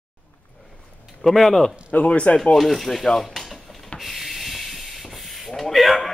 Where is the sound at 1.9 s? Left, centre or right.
Left.